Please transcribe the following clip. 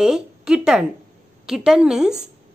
A kitten. Kitten means